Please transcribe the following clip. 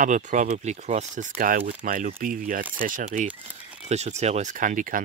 I will probably cross this guy with my Lobivia zecheri Trichocereus candicans.